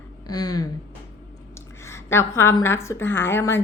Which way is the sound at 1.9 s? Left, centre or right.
Centre.